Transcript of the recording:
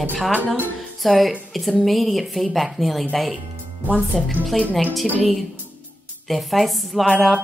Their partner. So it's immediate feedback nearly. Once they've completed an activity, their faces light up.